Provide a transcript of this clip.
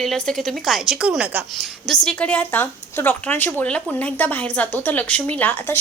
असतं की तुम्ही काळजी करू नका. दुसरीकडे आता तो डॉक्टरांशी बोलायला पुन्हा एकदा बाहेर जातो, तर लक्ष्मीला आता.